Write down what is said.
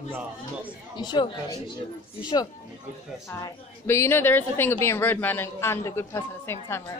No, I'm not. You sure? Person, yeah. You sure? I'm a good person. Alright. But you know there is a thing of being roadman and a good person at the same time, right?